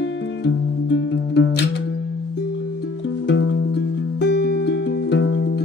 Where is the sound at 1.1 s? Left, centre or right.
Left.